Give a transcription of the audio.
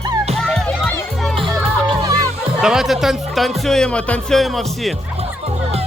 Давайте танцюємо, танцюємо всі.